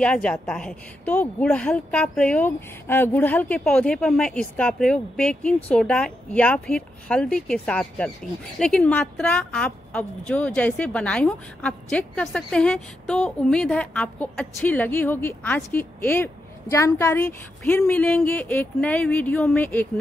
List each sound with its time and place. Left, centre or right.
0.0 s a woman's voice: centre